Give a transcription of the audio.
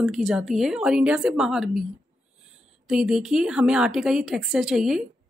की जाती है और इंडिया से बाहर भी। तो ये देखिए, हमें आटे का ये टेक्सचर चाहिए।